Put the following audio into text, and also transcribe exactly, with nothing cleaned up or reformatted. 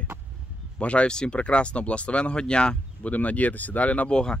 Бажаю всім прекрасного, благословеного дня. Будемо надіятися далі на Бога.